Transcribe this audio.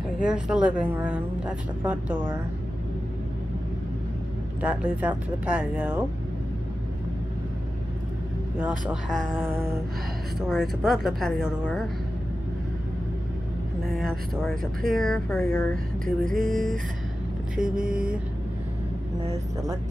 Okay, here's the living room. That's the front door. That leads out to the patio. You also have storage above the patio door. And then you have storage up here for your DVDs, the TV, and there's the